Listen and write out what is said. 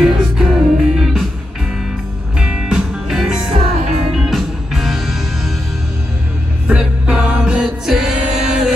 Feels good inside. Flip on the